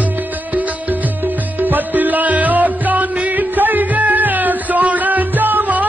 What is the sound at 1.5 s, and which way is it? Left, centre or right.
Music, right.